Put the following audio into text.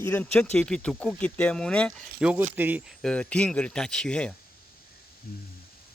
이런 전체 잎이 두껍기 때문에 요것들이 뒤인 걸 다 치유해요.